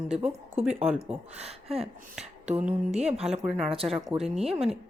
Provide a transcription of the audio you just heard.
দেবো, খুবই অল্প। হ্যাঁ, তো নুন দিয়ে ভালো করে নাড়াচাড়া করে নিয়ে মানে।